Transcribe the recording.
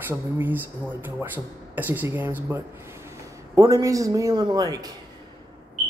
Some movies and like go watch some SEC games, but what it means is me and like.